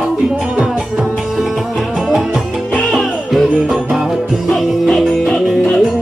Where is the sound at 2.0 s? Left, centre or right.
Centre.